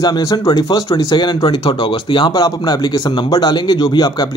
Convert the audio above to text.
Examination 21st, 22nd and 23rd August। तो यहाँ पर आप अपना एप्लीकेशन नंबर डालेंगे, जो भी आपका।